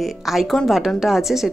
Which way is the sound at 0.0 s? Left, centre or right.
Centre.